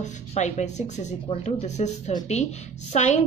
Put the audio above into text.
Pi by 6 is equal to, this is 30 sin.